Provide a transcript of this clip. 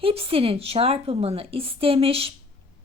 Hepsinin çarpımını istemiş.